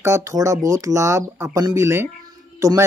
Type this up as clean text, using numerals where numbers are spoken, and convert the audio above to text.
का थोड़ा बहुत लाभ अपन भी लें। तो मैं।